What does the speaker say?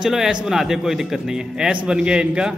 चलो एस बना दे, कोई दिक्कत नहीं है। एस बन गया इनका।